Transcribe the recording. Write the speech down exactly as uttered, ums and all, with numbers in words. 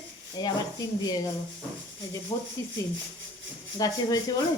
এই আবার সিম দিয়ে গেল, এই যে ভর্তি সিম গাছে হয়েছে বলে।